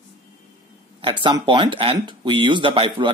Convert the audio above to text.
at some point, and we use the bipolar.